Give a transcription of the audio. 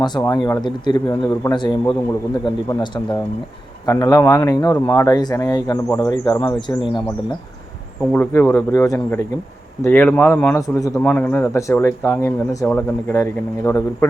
மாதம் வாங்கி வளர்த்திட்டு திருப்பி வந்து விற்பனை செய்யும்போது உங்களுக்கு வந்து கண்டிப்பாக நஷ்டம் தருங்க. கண்ணெல்லாம் வாங்கினீங்கன்னா ஒரு மாடாகி சினையாகி கன்று போட வரைக்கும் தரமாக வச்சுருந்தீங்கன்னா மட்டும்தான் உங்களுக்கு ஒரு பிரயோஜனம் கிடைக்கும். இந்த 7 மாதமான சுழி சுத்தமான கன்று, ரத்த செவலை, காங்கேயம் கன்று, செவலை கன்று, கிடாரி கன்றுங்க. இதோட விற்பனை.